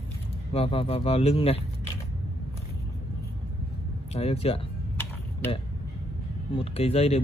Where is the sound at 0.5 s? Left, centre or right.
Centre.